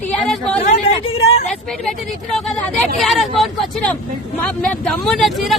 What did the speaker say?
TRS Bhavan press meet పెట్టి తిట్టినావు కదా, అదే టీఆర్ఎస్ భవన్ కి వచ్చినాం. మేము దమ్మున్న చీర.